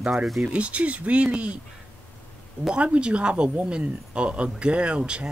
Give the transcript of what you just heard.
Daughter do. It's just really, why would you have a woman, a girl child?